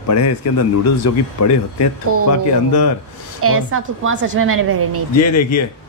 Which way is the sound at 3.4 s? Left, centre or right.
Right.